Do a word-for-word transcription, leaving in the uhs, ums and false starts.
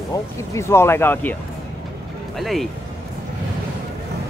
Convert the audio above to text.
Olha que visual legal aqui, ó. Olha aí.